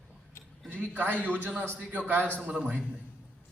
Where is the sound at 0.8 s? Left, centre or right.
Right.